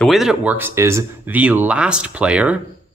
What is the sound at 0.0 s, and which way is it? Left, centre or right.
Speech, centre.